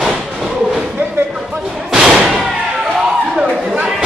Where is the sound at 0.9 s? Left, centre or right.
Right.